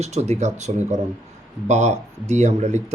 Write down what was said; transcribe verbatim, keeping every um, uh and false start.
দ্বিঘাত সমীকরণ বা দিয়ে আমরা লিখতে।